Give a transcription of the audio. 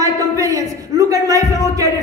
My companions, look at my fellow cadets.